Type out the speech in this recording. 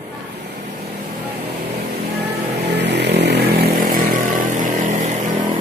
(no speech)